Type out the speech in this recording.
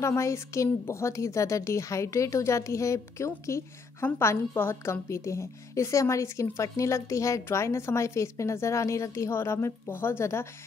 हमारी स्किन बहुत ही ज़्यादा डिहाइड्रेट हो जाती है क्योंकि हम पानी बहुत कम पीते हैं। इससे हमारी स्किन फटने लगती है, ड्राइनेस हमारे फेस पे नज़र आने लगती है और हमें बहुत ज़्यादा